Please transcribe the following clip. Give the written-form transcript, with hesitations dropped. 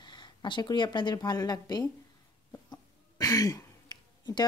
আশা করি আপনাদের ভালো লাগবে। এটা।